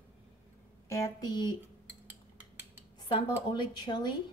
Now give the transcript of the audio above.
Add the sambal oelek chili.